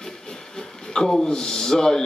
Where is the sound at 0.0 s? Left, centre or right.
Centre.